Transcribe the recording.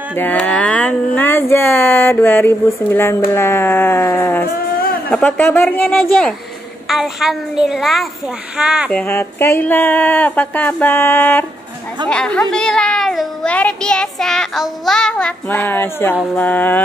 Dan Naja 2019. Apa kabarnya Naja? Alhamdulillah sehat. Sehat. Kaila, apa kabar? Alhamdulillah luar biasa. Allahu Akbar. Masya Allah.